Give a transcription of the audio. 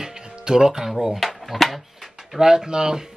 to rock and roll. Okay, right now.